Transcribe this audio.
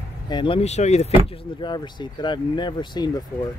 And let me show you the features in the driver's seat that I've never seen before.